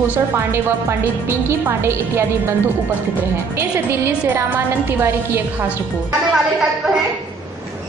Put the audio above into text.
भूषण पांडे व पंडित पिंकी पांडे इत्यादि बंधु उपस्थित रहे। इस दिल्ली से रामानंद तिवारी की एक खास रिपोर्ट। आने वाले तत्व हैं।